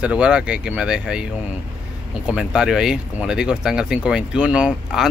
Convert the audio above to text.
Este lugar, que me deje ahí un comentario ahí. Como les digo, está en el 521.